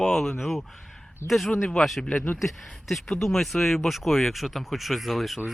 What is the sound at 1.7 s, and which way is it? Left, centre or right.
Speech, centre.